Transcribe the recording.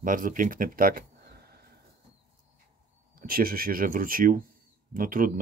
Bardzo piękny ptak. Cieszę się, że wrócił. No trudno.